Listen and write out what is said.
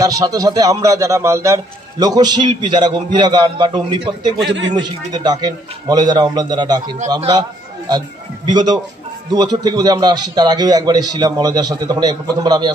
তার সাথে সাথে আমরা যারা মালদার লোকশিল্পী, যারা গম্ভীরা গান বা ডুমনি প্রত্যেক বছর বিভিন্ন শিল্পীদের ডাকেন, মলয়দারা অম্লানদারা ডাকেন। তো আমরা বিগত 2 বছর থেকে বোধহয় আমরা আসছি, তার আগেও একবার এসেছিলাম মলয়দার সাথে, তখন প্রথমবার আমি।